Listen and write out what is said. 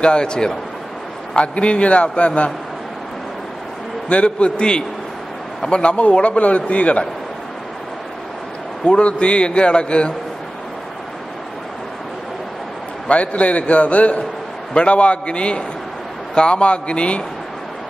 செய்கிறோம். அக்னின்னு சொன்ன அர்த்தம் என்ன? நெருப்பு, தீ. அப்போ நமக்கு உடம்புல ஒரு தீ கிடக்கு. கூடுதல் தீ எங்கே கிடக்கு? வயிற்றில் இருக்கிறது. விடவாக்னி, காமாக்னி.